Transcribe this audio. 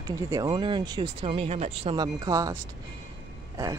Talking to the owner, and she was telling me how much some of them cost.